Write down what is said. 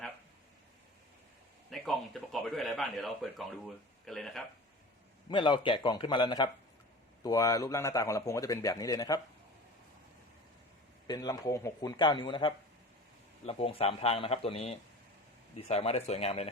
ครับ ในกล่องจะประกอบไปด้วยอะไรบ้างเดี๋ยวเราเปิดกล่องดูกันเลยนะครับ เมื่อเราแกะกล่องขึ้นมาแล้วนะครับ ตัวรูปร่างหน้าตาของลำโพงก็จะเป็นแบบนี้เลยนะครับ เป็นลำโพง6คูณ9นิ้วนะครับลำโพง3ทางนะครับ ตัวนี้ดีไซน์มาได้สวยงามเลยนะ